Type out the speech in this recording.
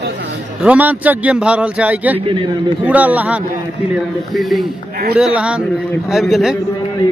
रोमांचक गेम भऽ रहल छै आइ के। पूरा लहान, पूरे लहान आबि गेल है।